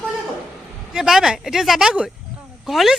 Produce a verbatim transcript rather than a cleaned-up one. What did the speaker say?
এতিয়া bye bye, এতিয়া যাবাগৈ ঘৰলৈ।